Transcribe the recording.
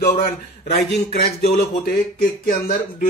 दौरान rising cracks develop होते हैं केक के अंदर।